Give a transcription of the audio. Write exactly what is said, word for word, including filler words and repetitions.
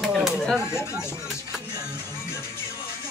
괜찮은데?